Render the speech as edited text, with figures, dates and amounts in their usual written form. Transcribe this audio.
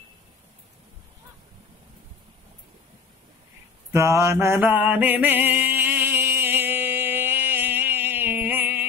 தானநானே.